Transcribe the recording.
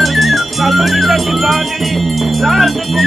S-adunã tuti bandili, s-altsã cu